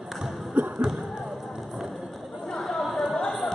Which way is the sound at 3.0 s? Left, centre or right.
Centre.